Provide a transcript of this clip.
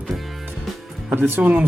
А для цього нам